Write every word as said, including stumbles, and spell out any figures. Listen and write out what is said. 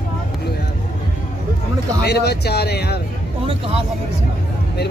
लो यार, उन्होंने कहा मेरे पास चार हैं यार। उन्होंने कहा था मेरे से। मेरे।